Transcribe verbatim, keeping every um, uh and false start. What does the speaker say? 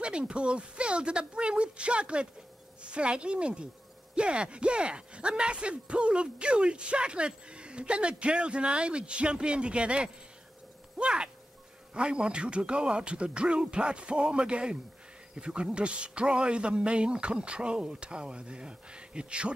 Swimming pool filled to the brim with chocolate. Slightly minty. Yeah, yeah, a massive pool of gooey chocolate. Then the girls and I would jump in together. What? I want you to go out to the drill platform again. If you can destroy the main control tower there, it should.